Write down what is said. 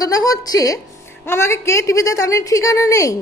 হচ্ছে আমাকে কে টিভি দেয় তার ঠিকানা নেই।